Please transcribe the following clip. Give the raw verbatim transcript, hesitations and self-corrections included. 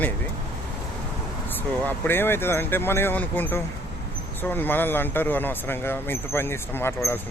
ఇది. సో అప్పుడు ఏమవుతుంది అంటే మనం ఏమనుకుంటాం, సో మనల్ని అంటారు అనవసరంగా ఇంత పని చేసినా మాట్లాడాల్సింది.